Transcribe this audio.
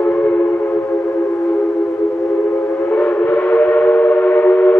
(no speech)